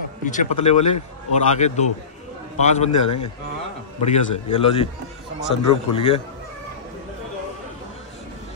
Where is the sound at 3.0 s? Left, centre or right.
Left.